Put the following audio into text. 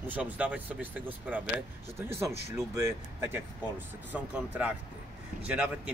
Muszą zdawać sobie z tego sprawę, że to nie są śluby tak jak w Polsce, to są kontrakty, gdzie nawet nie